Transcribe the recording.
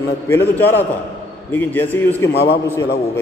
पहले तो चाह रहा था, लेकिन जैसे ही उसके माँ बाप उससे अलग हो गए।